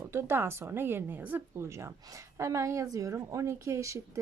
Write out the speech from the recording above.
Oldu. Daha sonra yerine yazıp bulacağım. Hemen yazıyorum. 12 eşittir.